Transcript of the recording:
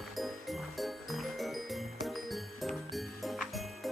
(no speech)